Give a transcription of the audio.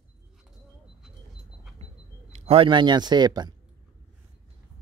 Hagyj menjen szépen!